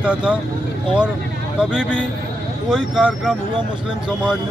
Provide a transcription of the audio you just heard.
था और कभी भी कोई कार्यक्रम हुआ मुस्लिम समाज में।